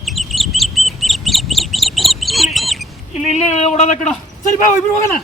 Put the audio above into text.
ಇಲ್ಲಿ ಇಲ್ಲಿ ಇಲ್ಲಿ ಓಡೋದ ಕಣ. ಸರಿ ಬಾ, ಇಬ್ರು ಹೋಗೋಣ.